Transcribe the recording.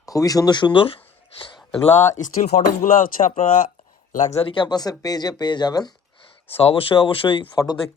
খুবই সুন্দর সুন্দর এগুলা স্টিল ফটোসগুলো হচ্ছে আপনারা লাক্সারি ক্যাম্পাসের পেজে পেয়ে যাবেন। সো অবশ্যই অবশ্যই ফটো।